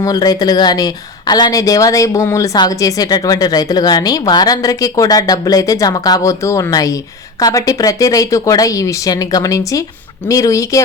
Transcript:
రైతులు కానీ, అలానే దేవాదాయ భూములు సాగు చేసేటటువంటి రైతులు కానీ వారందరికీ కూడా డబ్బులు అయితే జమ కాబోతూ ఉన్నాయి. కాబట్టి ప్రతి రైతు కూడా ఈ విషయాన్ని గమనించి మీరు.